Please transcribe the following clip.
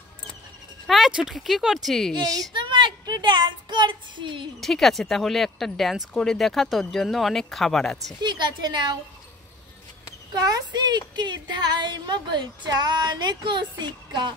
হ্যাঁ ছুটকি, কি করছিস? এই তো মা, একটু ড্যান্স করছি। ঠিক আছে, তাহলে একটা ড্যান্স করে দেখা, তোর জন্য অনেক খাবার আছে। ঠিক আছে, নাও। काशी के धाई मबचाने को सिक्का।